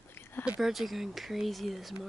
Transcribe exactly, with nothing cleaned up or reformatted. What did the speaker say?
Look at that. The birds are going crazy this morning.